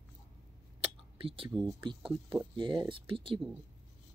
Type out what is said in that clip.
Peekaboo, be good boy. Yes, peekaboo.